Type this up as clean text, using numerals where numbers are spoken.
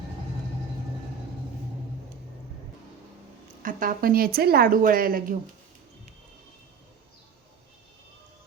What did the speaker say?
आता आपण याचे लाडू वळायला घेऊ.